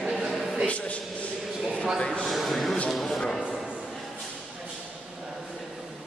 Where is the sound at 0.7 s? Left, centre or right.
Left.